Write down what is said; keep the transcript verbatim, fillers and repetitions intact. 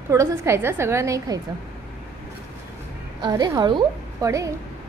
थोडंसंच खायचं, सगळं नाही खायचं. अरे हळू पडेल.